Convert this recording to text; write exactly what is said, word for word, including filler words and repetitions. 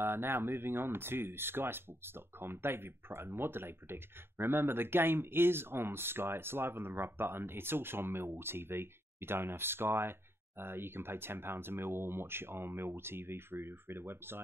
Uh, now moving on to Sky Sports dot com, David Prutton, what do they predict? Remember, the game is on Sky. It's live on the rub button. It's also on Millwall T V. If you don't have Sky, uh, you can pay ten pounds to Millwall and watch it on Millwall T V through, through the website.